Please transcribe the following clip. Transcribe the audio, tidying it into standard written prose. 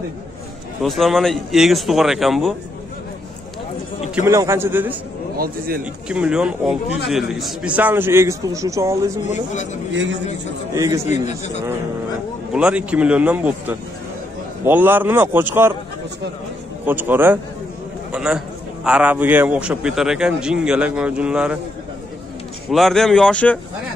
Do'stlar, mana egiz tug'ar ekan bu. 2 million qancha dedingiz? 650. 2 million 650. Специально shu egiz tug'ish uchun oldingizmi buni? Egizlik uchun. Egizlik uchun. Bular 2 milliondan bo'pti. Bolalar nima? Qo'chqor? Qo'chqor, a? Mana arabiga ham o'xshab ketar ekan, jingalak mana junlari. Bularni ham yoshi?